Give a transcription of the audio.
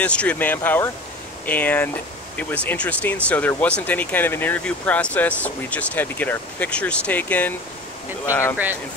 Ministry of Manpower, and it was interesting. So there wasn't any kind of an interview process. We just had to get our pictures taken. And fingerprints. And